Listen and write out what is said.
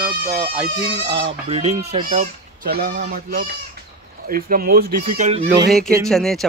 I think breeding setup चलाना मतलब it's the most difficult. लोहे के चने।